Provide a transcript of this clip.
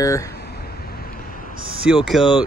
Seal coat.